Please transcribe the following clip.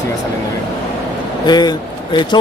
Sigan saliendo bien.